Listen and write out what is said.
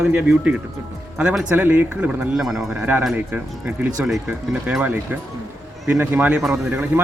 അതിന്റെ ബ്യൂട്ടി കിട്ടും. അതേപോലെ ചില ലേക്കുകൾ ഇവിടെ നല്ല മനോഹരം. രാരാ ലേക്ക്, ടിളിച്ചോ ലേക്ക്, പിന്നെ ഫേവ ലേക്ക്, പിന്നെ ഹിമാലയ പർവ്വത നിരകൾ.